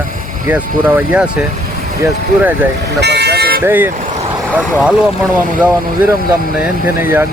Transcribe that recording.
Gas પુરાવા ગયા છે. ગેસ પુરાઈ જાય એટલે પાછી ગાડી બેહીને પાછું હાલવા મળવાનું, જવાનું વિરમગામ ને એનથી ને.